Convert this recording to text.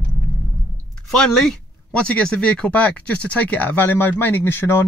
Finally, once he gets the vehicle back, just to take it out of valet mode, main ignition on.